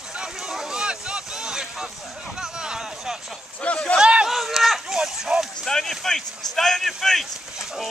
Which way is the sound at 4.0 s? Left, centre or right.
Centre.